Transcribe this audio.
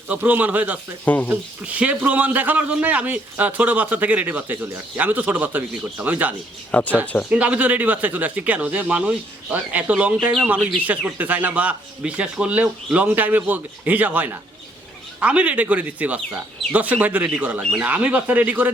প্রমাণ হয়ে যাচ্ছে। সে প্রমাণ দেখানোর জন্যই আমি ছোট বাচ্চা থেকে রেডি বাচ্চায় চলে আসছি। আমি তো ছোট বাচ্চা বিক্রি করতাম, আমি জানি। আচ্ছা। কিন্তু আমি তো রেডি বাচ্চায় চলে আসছি কেন? যে মানুষ এত লং টাইমে মানুষ বিশ্বাস করতে চায় না, বা বিশ্বাস করলেও লং টাইমে হিসাব হয় না। আমি রেডি করে দিচ্ছি বাচ্চা, দর্শক ভাইদের রেডি করা লাগবে না, আমি বাচ্চা রেডি করে।